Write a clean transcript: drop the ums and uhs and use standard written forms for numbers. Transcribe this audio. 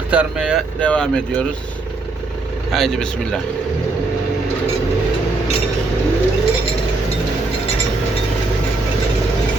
Aktarmaya devam ediyoruz. Haydi bismillah.